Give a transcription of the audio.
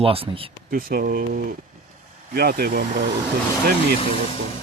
Власний. Ти що, п'ятий вам кажу, це мій телефон.